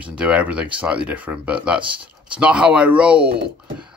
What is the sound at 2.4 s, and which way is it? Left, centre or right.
Speech, centre.